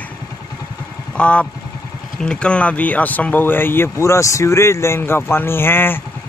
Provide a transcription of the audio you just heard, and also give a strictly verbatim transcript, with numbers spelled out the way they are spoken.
आप निकलना भी असंभव है। ये पूरा सीवरेज लाइन का पानी है।